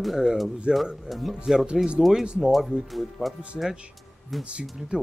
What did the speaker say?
032 98847 2538.